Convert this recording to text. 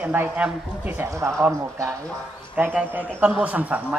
Hiện đây em cũng chia sẻ với bà con một cái combo sản phẩm mà.